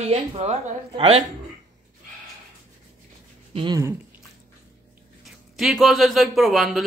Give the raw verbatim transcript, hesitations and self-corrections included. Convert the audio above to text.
Bien. Probar, a ver. A ver. Mm. Chicos, estoy probando.